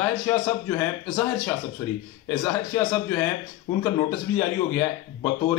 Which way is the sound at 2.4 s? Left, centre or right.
Centre.